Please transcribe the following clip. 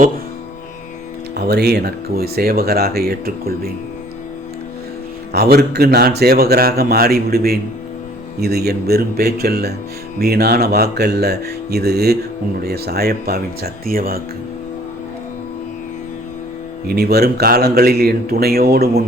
அவரே எனக்கு சேவகராக ஏற்றுக்கொள்வேன். அவருக்கு நான் சேவகராக மாறிவிடுவேன். இது என் வெறும் பேச்சல்ல, வீணான வாக்கல்ல. இது உன்னுடைய சாய்பாபாவின் சத்திய வாக்கு. இனி வரும் காலங்களில் என் துணையோடு உன்